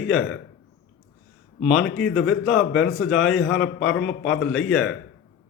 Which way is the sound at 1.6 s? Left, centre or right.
Centre.